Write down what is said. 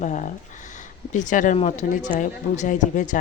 বা বিচারের মতনই যাই হোক বুঝাই দিবে।